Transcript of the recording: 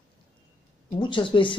Muchas veces.